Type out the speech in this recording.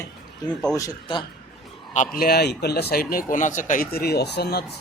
तुम्ही पाहू शकता, आपल्या इकडल्या साईडने कोणाचं काहीतरी असनच.